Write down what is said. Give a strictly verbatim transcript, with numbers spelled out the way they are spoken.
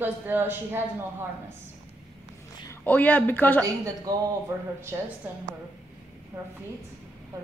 Because the, she had no harness. Oh yeah, because The thing that go over her chest and her her feet. Her.